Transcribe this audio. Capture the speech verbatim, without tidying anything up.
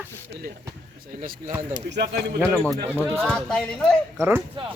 Dili. Sa ilas kilahan daw. Nga na mag, mag karon?